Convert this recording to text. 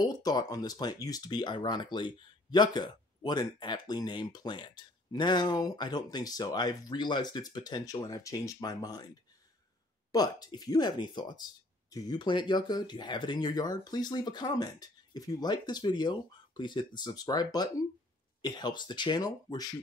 Old thought on this plant used to be, ironically, yucca, what an aptly named plant. Now, I don't think so. I've realized its potential and I've changed my mind. But if you have any thoughts, do you plant yucca? Do you have it in your yard? Please leave a comment. If you like this video, please hit the subscribe button. It helps the channel. We're shooting